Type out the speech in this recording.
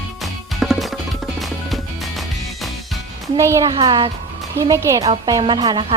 นี่นะคะที่แม่เกดเอาแปรงมาทานะคะ